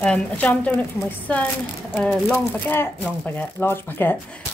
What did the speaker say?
A jam donut for my son, a large baguette.